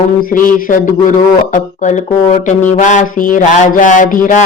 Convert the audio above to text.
ओम श्री सद्गुरु अक्कलकोट निवासी राजाधिराज.